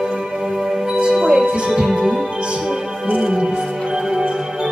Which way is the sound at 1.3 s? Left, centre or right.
Right.